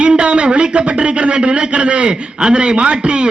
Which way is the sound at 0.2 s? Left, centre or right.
Right.